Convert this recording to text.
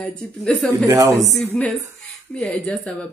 Cheapness ama In the house. Expensiveness. Me, I just have a